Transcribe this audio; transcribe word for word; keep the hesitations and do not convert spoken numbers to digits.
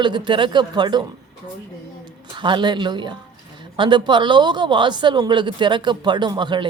உங்களுக்கு திறக்கப்படும். ஹல்லேலூயா. அந்த பரலோக வாசல் உங்களுக்கு திறக்கப்படும் மகளே.